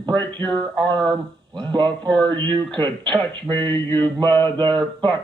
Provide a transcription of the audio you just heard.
Break your arm before you could touch me, you motherfucker.